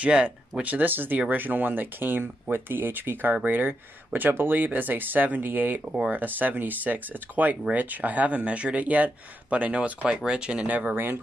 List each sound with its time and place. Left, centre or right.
0.6 s speech: right